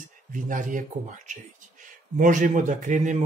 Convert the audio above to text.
Vinarije Kovačević. Možemo da krenemo.